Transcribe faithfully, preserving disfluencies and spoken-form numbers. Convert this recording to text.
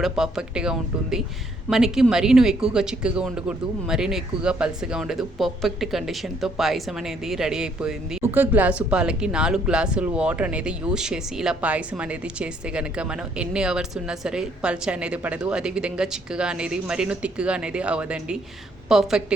కూడా పర్ఫెక్ట్గా ఉంటుంది. మనకి మరీను ఎక్కువగా చిక్కగా ఉండకూడదు, మరీను ఎక్కువగా పలసగా ఉండదు. పర్ఫెక్ట్ కండిషన్తో పాయసం అనేది రెడీ అయిపోయింది. ఒక గ్లాసు పాలకి నాలుగు గ్లాసులు వాటర్ అనేది యూజ్ చేసి ఇలా పాయసం అనేది చేస్తే కనుక మనం ఎన్ని అవర్స్ ఉన్నా సరే పల్చ అనేది పడదు. అదేవిధంగా చిక్కగా అనేది మరీను తిక్కుగా అనేది అవ్వదండి. పర్ఫెక్ట్.